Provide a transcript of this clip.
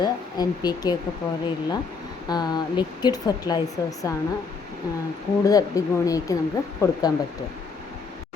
NPK ഒക്കെ പോലെയുള്ള liquid ഫെർട്ടിലൈസേഴ്സാണ് കൂടുതൽ ബിഗോണിയയ്ക്ക് നമുക്ക് കൊടുക്കാൻ പറ്റുക.